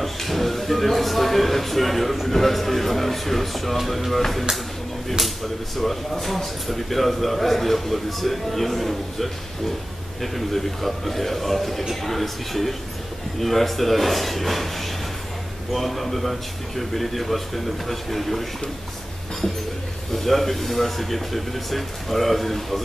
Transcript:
Bir de biz tabii hep söylüyorum, üniversiteyi önemsiyoruz. Şu anda üniversitemizin 10-11 bin talebesi var. Tabii biraz daha hızlı yapılabilse 20 bin olacak. Bu hepimize bir katma değer artı gelir. Bugün Eskişehir, üniversiteler Eskişehir olmuş. Bu anlamda ben Çiftlikköy Belediye Başkanı'yla birkaç kere görüştüm. Özel bir üniversite getirebilirsek arazinin hazır.